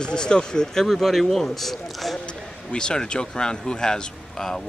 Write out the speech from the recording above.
The stuff that everybody wants. We sort of joke around who has